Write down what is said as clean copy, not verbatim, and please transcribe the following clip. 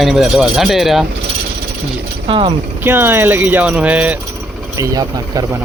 બધા દવા છાંટે રહ્યા. આમ ક્યાંય લગી જવાનું હે એ આપણા કરવાના.